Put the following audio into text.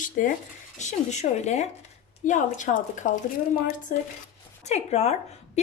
Şimdi şöyle yağlı kağıdı kaldırıyorum artık. Tekrar bir